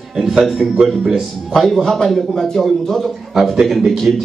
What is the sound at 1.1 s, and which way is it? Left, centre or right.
A man's voice, centre.